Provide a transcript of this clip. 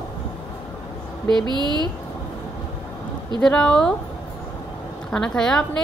Baby इधर आओ, खाना खाया आपने?